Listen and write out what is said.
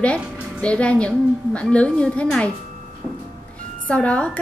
Để ra những mảnh lưới như thế này. Sau đó.